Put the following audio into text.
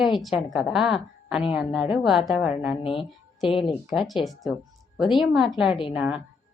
ఇచ్చాను కదా అని అన్నాడు వాతావరణాన్ని తేలిగ్గా చేస్తూ. ఉదయం మాట్లాడిన.